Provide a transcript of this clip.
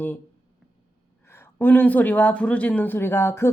우는 소리와 부르짖는 소리가 그